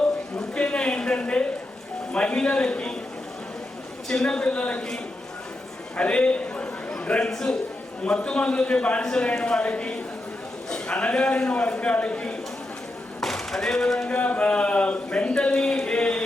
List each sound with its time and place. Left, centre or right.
0.3 s a sound: centre
2.1 s a man's voice: centre
4.1 s a man's voice: centre
6.0 s a sound: centre
7.3 s a man's voice: centre
13.2 s speech: centre
14.1 s speech: left